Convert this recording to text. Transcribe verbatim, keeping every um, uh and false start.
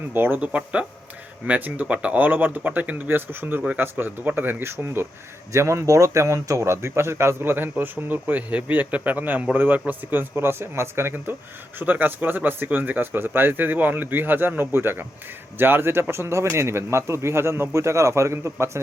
বড় dupatta, matching dupatta, all over dupatta কিন্তু বেশ খুব সুন্দর করে কাজ করেছে। দোপাট্টা দেখেন কি সুন্দর, যেমন বড় তেমন চওড়া। দুই পাশের কাজগুলো দেখেন কত সুন্দর করে হেভি একটা pattern embroidery work plus sequence করা আছে, মাঝখানে কিন্তু সুতার কাজ করা আছে প্লাস সিকোয়েন্স দিয়ে কাজ করা আছে। প্রাইস দিয়ে দিব অনলি দুই হাজার নব্বই টাকা। যার যেটা পছন্দ হবে নিয়ে নেবেন, মাত্র দুই হাজার নব্বই টাকার অফার কিন্তু পাচ্ছেন।